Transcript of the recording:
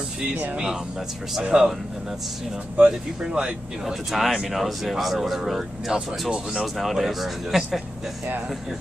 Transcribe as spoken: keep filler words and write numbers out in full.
Yeah. Cheese and meat. Um, that's for sale, and, and that's, you know. But if you bring like, you know, like at the time, you know, it was, it was, it was a real helpful tool. Who knows nowadays? Whatever, and just, yeah. Yeah.